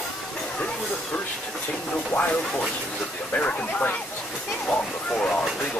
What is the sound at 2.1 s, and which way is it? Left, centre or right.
Speech, left.